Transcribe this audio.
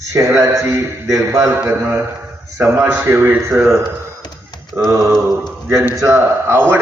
शहराची देखभाल करणं, समाजसेवेचं ज्यांचा आवड.